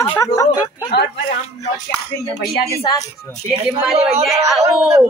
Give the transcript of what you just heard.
और फिर हम लौट के आते हैं भैया के साथ। ये जिम वाले भैया।